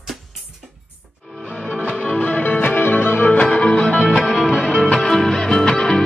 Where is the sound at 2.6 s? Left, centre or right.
Left.